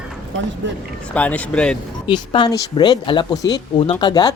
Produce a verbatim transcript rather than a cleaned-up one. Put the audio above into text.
Spanish bread. Spanish bread. Spanish bread, ala pusit, unang kagat.